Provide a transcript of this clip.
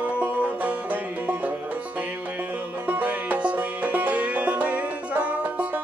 To Jesus, he will embrace me in his arms.